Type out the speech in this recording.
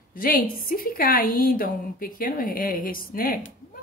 Gente, se ficar ainda um pequeno, né, uma